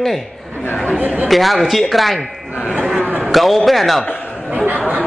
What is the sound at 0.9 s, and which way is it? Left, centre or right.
Speech, right.